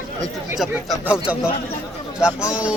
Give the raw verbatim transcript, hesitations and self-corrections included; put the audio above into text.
একটু চাপ চাপ দাও, চাপ দাও, চাপো।